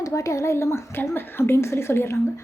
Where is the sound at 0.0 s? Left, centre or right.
Left.